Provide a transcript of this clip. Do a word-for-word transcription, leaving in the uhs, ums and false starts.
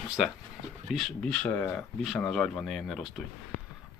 Все. Більше, більше, більше, на жаль, вони не ростуть.